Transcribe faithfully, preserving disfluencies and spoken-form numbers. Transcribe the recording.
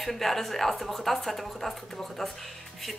Führen werde. Also erste Woche das, zweite Woche das, dritte Woche das, vierte.